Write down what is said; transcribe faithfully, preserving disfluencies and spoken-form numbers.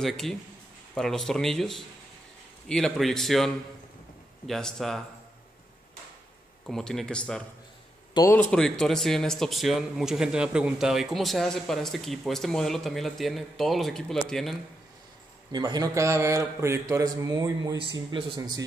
De aquí para los tornillos y la proyección ya está como tiene que estar. Todos los proyectores tienen esta opción. Mucha gente me ha preguntado, ¿y cómo se hace para este equipo? Este modelo también la tiene, todos los equipos la tienen. Me imagino que ha de haber proyectores muy muy simples o sencillos.